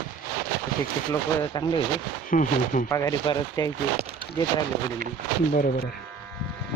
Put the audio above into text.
शिक्षक लोक चांगले होते. हं, हं, हं. पगारी परत द्यायचे, देत राहिले वडील. बरोबर आहे.